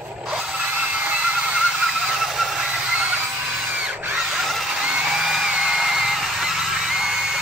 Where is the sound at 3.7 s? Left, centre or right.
Centre.